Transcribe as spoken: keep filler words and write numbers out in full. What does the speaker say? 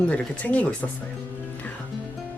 이렇게 챙기고 있었어요.